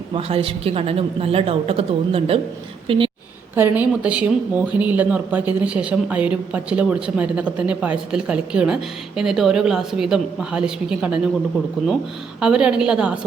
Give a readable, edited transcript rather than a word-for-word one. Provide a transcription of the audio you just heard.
മഹാലക്ഷ്മിക്കും കണ്ണനും നല്ല ഡൗട്ടൊക്കെ തോന്നുന്നുണ്ട്. പിന്നെ കരുണയും മുത്തശ്ശിയും മോഹിനി ഇല്ലെന്ന് ഉറപ്പാക്കിയതിന് ശേഷം അയൊരു പച്ചില പൊടിച്ച മരുന്നൊക്കെ തന്നെ പായസത്തിൽ കലക്കുകയാണ്. എന്നിട്ട് ഓരോ ഗ്ലാസ് വീതം മഹാലക്ഷ്മിക്കും കണ്ണനും കൊണ്ട് കൊടുക്കുന്നു. അവരാണെങ്കിൽ അത്.